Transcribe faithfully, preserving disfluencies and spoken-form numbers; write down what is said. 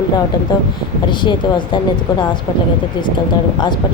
రావడంతో రిషి అయితే వసుధాన్ని ఎత్తుకొని హాస్పిటల్కి అయితే తీసుకెళ్తాడు. హాస్పిటల్.